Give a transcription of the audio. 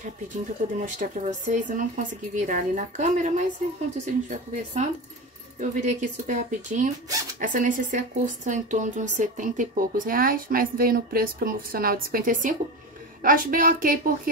Rapidinho pra poder mostrar pra vocês. Eu não consegui virar ali na câmera, mas enquanto isso a gente vai conversando. Eu virei aqui super rapidinho. Essa necessaire custa em torno de uns 70 e poucos reais, mas veio no preço promocional de 55. Eu acho bem ok, porque